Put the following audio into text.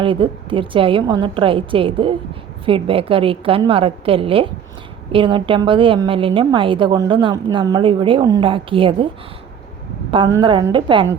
ഇത് തീർച്ചയായും ഒന്ന് ട്രൈ ചെയ്ത് ഫീഡ്ബാക്ക് അറിയിക്കാൻ മറക്കല്ലേ. 250 ml മൈദ കൊണ്ട് നമ്മളിവിടെ ഉണ്ടാക്കിയത് 12 പാൻ.